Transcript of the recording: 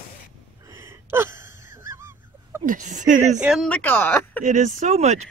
It is in the car. It is so much